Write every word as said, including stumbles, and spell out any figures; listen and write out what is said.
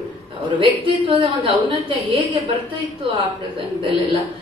ಅವರ ವ್ಯಕ್ತಿತ್ವದ ಒಂದು ಔನ್ನತ್ಯ ಹೇಗೆ ಬರ್ತಾ ಇತ್ತು ಆ ಪ್ರಸಂಗದಲ್ಲೆಲ್ಲ.